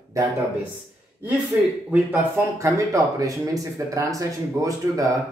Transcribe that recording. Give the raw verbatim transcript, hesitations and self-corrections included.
database. If we, we perform commit operation, means if the transaction goes to the